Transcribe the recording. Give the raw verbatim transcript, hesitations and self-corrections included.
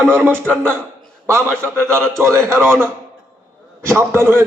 Master না, বা আমার সাথে যারা চলে হেরো না, সাবধান হয়ে।